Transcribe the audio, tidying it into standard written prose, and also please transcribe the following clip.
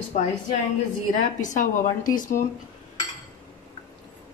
Spice जाएंगे, ज़ीरा पिसा हुआ 1 टीस्पून।